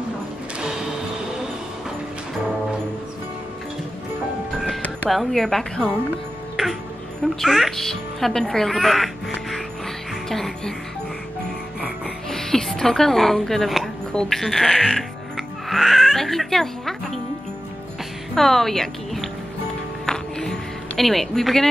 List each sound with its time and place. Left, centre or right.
0.6 s a sound: centre
5.1 s a woman's voice: centre
5.4 s speech: centre
6.5 s music: centre
7.4 s a woman's voice: centre
7.7 s speech: centre
10.3 s speech: centre
12.3 s speech: centre
14.9 s music: centre
18.3 s speech: centre
20.1 s music: centre
21.0 s a woman's voice: centre